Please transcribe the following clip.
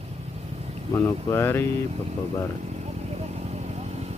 Manokwari, Papua Barat.